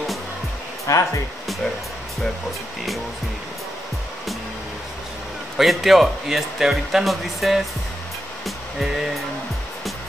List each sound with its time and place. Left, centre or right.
0.9 s speech: left
5.6 s speech: centre
8.5 s music: centre